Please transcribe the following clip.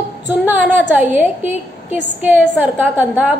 चुनना आना चाहिए कि किसके सर का कंधा।